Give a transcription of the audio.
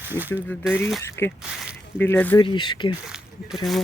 Йду до доріжки, біля доріжки. Прямо.